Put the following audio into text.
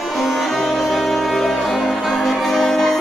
(no speech)